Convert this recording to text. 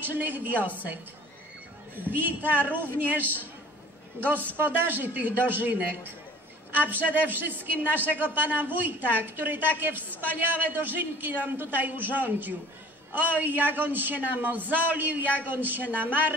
Wiosek. Wita również gospodarzy tych dożynek, a przede wszystkim naszego pana wójta, który takie wspaniałe dożynki nam tutaj urządził. Oj, jak on się namozolił, jak on się namartwił.